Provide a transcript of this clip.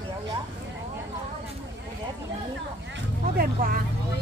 Có tiền quả.